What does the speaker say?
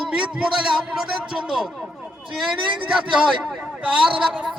উমিদ পোর্টালে আপলোডের জন্য ট্রেনিং যাতে হয় তার ব্যবস্থা।